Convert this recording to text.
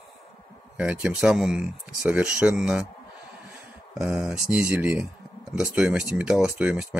Тем самым совершенно снизили до стоимости металла стоимость.